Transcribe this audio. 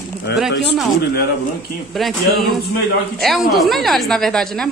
É, tá Branquinho não. escuro, ele era branquinho. Branquinho. E era um dos melhores que tinha. É um dos melhores, na verdade, né?